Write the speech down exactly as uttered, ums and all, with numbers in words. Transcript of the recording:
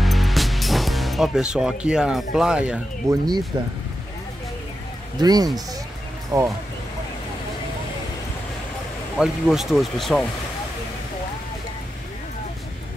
Ó, pessoal, aqui a praia bonita Dreams, ó. Olha que gostoso, pessoal.